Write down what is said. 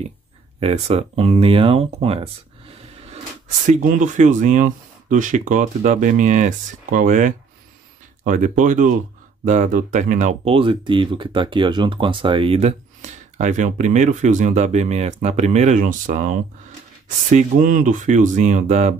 Essa união com essa. Segundo fiozinho do chicote da BMS, qual é? Olha, depois do terminal positivo que está aqui, ó, junto com a saída, aí vem o primeiro fiozinho da BMS na primeira junção, segundo fiozinho da